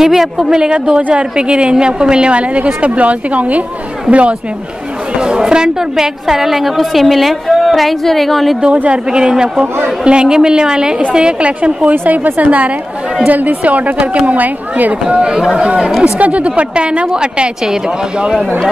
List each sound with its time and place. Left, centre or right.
0.0 s a woman's voice: centre
8.7 s a woman's voice: right
9.1 s a woman's voice: centre
11.9 s a woman's voice: right; by 18.5 s centre